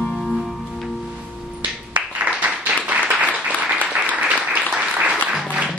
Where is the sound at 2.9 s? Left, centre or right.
Right.